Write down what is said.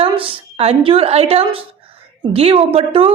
Anjur items, ghee obbattu.